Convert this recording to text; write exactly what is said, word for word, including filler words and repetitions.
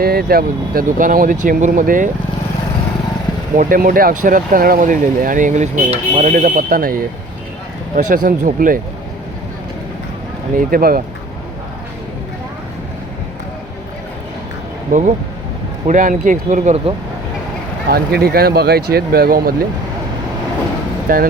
त्या त्या दुकानामध्ये चेंबूरमध्ये मोठे मोठे अक्षरात कन्नडामध्ये लिहिले आणि इंग्लिशमध्ये, मराठीचा पत्ता नाही आहे. प्रशासन झोपलं आहे. आणि इथे बघा, बघू पुढे आणखी एक्सप्लोर करतो, आणखी ठिकाणं बघायची आहेत बेळगावमधली. त्यानंतर.